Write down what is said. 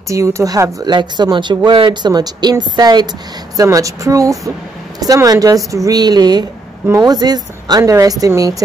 You to have like so much word, so much insight, so much proof. Someone just really, Moses underestimated.